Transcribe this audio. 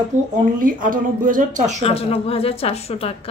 আপু অনলি 98,400 টাকা। 98,400 টাকা।